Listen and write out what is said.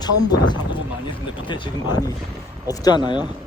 처음보다 작업은 많이 했는데 밑에 지금 많이 없잖아요.